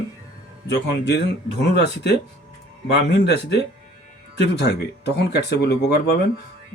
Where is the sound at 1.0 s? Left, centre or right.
Left.